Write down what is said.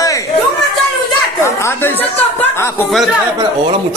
Tú me saludaste. Antes. Ah, pues espérate, espérate, espérate. Hola, muchacho.